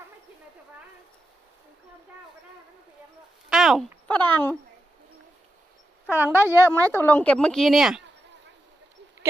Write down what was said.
อ้าวฝรั่ง ฝรั่งได้เยอะไหมตกลงเก็บเมื่อกี้เนี่ย